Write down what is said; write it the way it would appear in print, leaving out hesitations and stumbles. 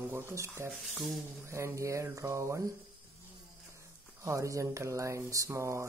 Go to step 2 and here draw one horizontal line, small.